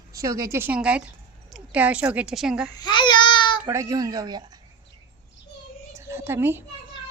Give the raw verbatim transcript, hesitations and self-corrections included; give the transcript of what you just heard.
शेवग्याच्या शेंगा आहेत, त्या शेवग्याच्या शेंगा थोडा घेऊन जाऊया. चला, आता मी.